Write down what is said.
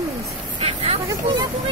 Pakai punya aku.